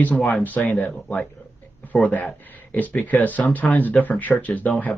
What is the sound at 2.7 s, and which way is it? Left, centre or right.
Speech, left.